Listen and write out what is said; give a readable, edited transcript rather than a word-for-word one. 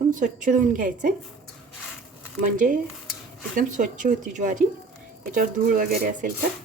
स्वच्छ धुवून घ्यायचं आहे, म्हणजे एकदम स्वच्छ होती ज्वारी. याच्यावर धूळ वगैरे असेल तर.